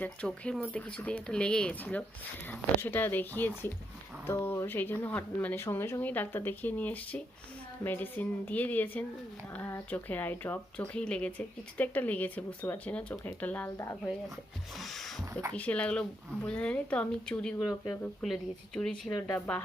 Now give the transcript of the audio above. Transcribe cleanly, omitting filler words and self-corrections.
চোখের মধ্যে কিছু দিয়ে একটা লেগে গেছিলো, তো সেটা দেখিয়েছি। তো সেই জন্য মানে সঙ্গে সঙ্গেই ডাক্তার দেখিয়ে নিয়ে এসেছি, মেডিসিন দিয়ে দিয়েছেন। চোখের I drop, চোখেই লেগেছে, কিছুতে একটা লেগেছে বুঝতে পারছি না, চোখে একটা লাল দাগ হয়ে গেছে, তো কিসে লাগলো বোঝা যায়নি। তো আমি চুড়িগুলোকে ওকে খুলে দিয়েছি, চুড়ি ছিল বা।